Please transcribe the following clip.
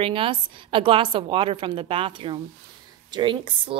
Bring us a glass of water from the bathroom. Drink slow.